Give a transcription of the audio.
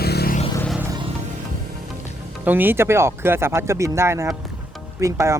ตรงนี้จะไปออกเครือสหพัฒน์กบินได้นะครับ วิ่งไปประ